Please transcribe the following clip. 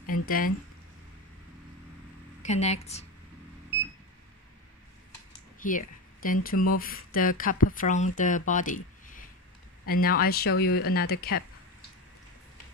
And then connect here. Then to move the cup from the body. And now I show you another cap.